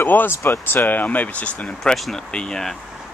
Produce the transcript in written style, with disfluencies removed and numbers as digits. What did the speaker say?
It was, but maybe it's just an impression that the